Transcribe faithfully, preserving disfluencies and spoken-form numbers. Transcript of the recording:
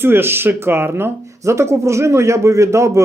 Працює шикарно. За таку пружину я би віддав би.